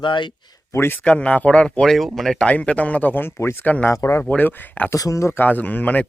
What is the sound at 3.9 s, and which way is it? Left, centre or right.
Speech, left.